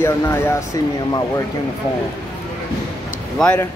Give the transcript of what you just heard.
Now y'all see me in my work uniform. Lighter.